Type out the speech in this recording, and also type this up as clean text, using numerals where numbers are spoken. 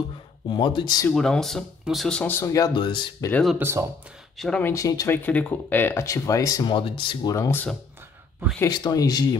O modo de segurança no seu Samsung A12, beleza, pessoal? Geralmente a gente vai querer ativar esse modo de segurança por questões de